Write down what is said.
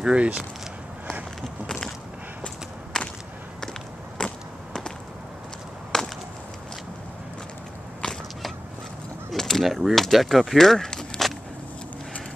Degrees. Open that rear deck up here.